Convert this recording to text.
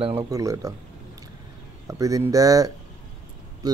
സ്ഥലങ്ങളൊക്കെ ഉള്ളത് കേട്ടോ. അപ്പോൾ ഇതിന്റെ.